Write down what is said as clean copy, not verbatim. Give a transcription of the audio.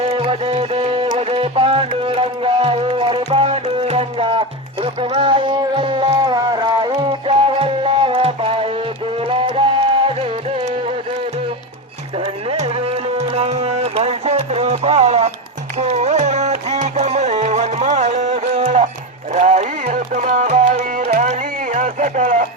देव जय देव जय पांडुरंगा, हे हरी पांडुरंगा, रुक्माई वल्लभा, राईच्या वल्लभ, पायी तुला जय देव जय देव. धन्य वेलुला घनक्षेत्र पाळा, सुवर्णाची कमळे वनमाळ गळा, राई रुक्माबाई राणी या सकळा.